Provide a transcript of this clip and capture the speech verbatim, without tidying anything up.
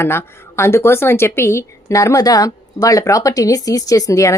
అన్న. అందుకోసం అని చెప్పి నర్మద వాళ్ళ ప్రాపర్టీని సీజ్ చేసింది.